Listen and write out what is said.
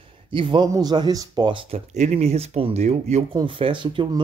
E vamos à resposta. Ele me respondeu e eu confesso que eu não